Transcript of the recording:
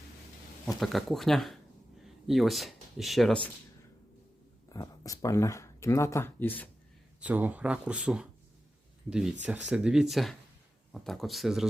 Ось така кухня. І ось іще раз спальна кімната із цього ракурсу. Дивіться, все дивіться. Отак от все зрозуміло.